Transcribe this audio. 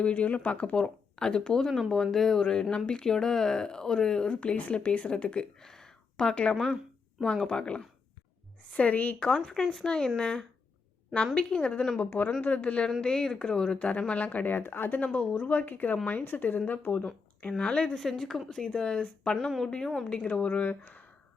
வீடியோவில் பார்க்க போகிறோம். அது போதும் நம்ம வந்து ஒரு நம்பிக்கையோட ஒரு ஒரு பிளேஸில் பேசுகிறதுக்கு. பார்க்கலாமா? வாங்க பார்க்கலாம். சரி, கான்ஃபிடென்ஸ்னால் என்ன? நம்பிக்கைங்கிறது நம்ம பிறந்ததுலேருந்தே இருக்கிற ஒரு திறமைலாம் கிடையாது. அது நம்ம உருவாக்கிக்கிற மைண்ட் செட் இருந்தால் போதும். என்னால் இதை பண்ண முடியும் அப்படிங்கிற ஒரு